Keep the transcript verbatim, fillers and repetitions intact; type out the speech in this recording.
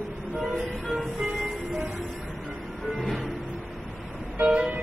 (no speech)